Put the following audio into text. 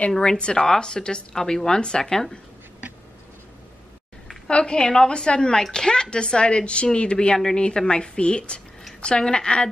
And rinse it off. So just, I'll be 1 second. Okay, and all of a sudden my cat decided she needed to be underneath of my feet. So I'm gonna add